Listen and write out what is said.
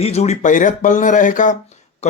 ही जोडी पैऱ्यात पळणार आहे का?